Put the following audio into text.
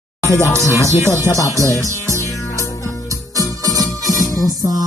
ขยับขาที่ต้นฉบับเลย